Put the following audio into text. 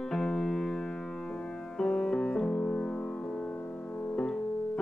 (no speech)